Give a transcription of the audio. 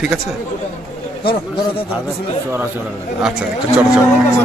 ঠিক আছে? আচ্ছা, একটু চড়া চড়া।